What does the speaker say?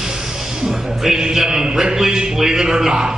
Ladies and gentlemen, Ripley's Believe It or Not.